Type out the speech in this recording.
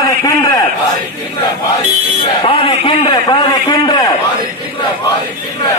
பாதிக்கின்ற பாதிக்கின்ற பாதிக்கின்ற.